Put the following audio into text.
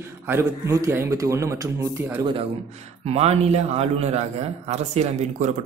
151 மற்றும் 160 ஆகும். மாநில ஆளுநராக அரசியலமைப்பின் கூறப்பட்ட.